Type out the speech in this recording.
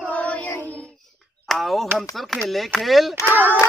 आओ हम सब खेले खेल।